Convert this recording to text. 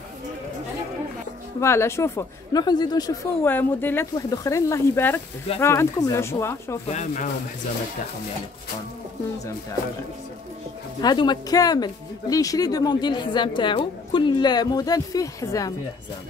Voilà، شوفوا، نروحوا نزيدوا نشوفوا موديلات واحد اخرين، الله يبارك، راه عندكم le choix. شوفوا. كاع معاهم حزامات تاعهم، يعني قفطان حزام تاعهم. هادوما كامل اللي يشري demander الحزام تاعو، كل موديل فيه حزام. فيه حزام.